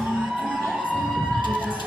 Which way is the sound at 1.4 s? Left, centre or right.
Right.